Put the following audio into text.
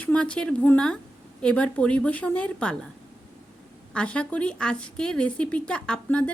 মাছের ভুনা এবার পরিবেশনের পালা। আশা করি আজকের রেসিপিটা আপনাদের।